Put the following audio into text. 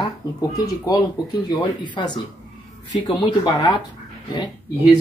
Um pouquinho de cola, um pouquinho de óleo e fazer. Fica muito barato, né? E